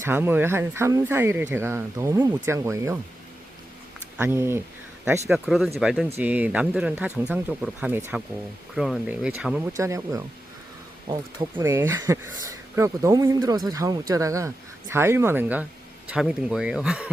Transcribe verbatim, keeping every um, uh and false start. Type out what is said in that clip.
잠을 한 삼, 사 일을 제가 너무 못 잔 거예요. 아니, 날씨가 그러든지 말든지 남들은 다 정상적으로 밤에 자고 그러는데 왜 잠을 못 자냐고요. 어, 덕분에. 그래갖고 너무 힘들어서 잠을 못 자다가 사 일 만인가 잠이 든 거예요.